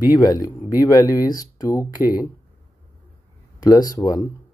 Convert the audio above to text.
B value. B value is 2k plus 1.